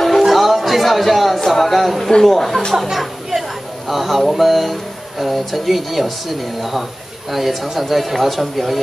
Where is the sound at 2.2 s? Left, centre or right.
Centre.